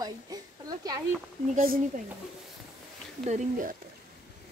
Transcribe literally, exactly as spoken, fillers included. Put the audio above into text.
मतलब क्या ही निकल भी नहीं पाएंगे, डरेंगे।